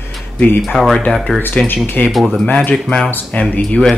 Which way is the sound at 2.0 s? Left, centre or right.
Left.